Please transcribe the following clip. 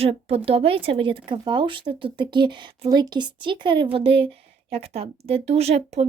Дуже подобається мені така ваушна. Тут такі великі стікери, вони як там, не дуже.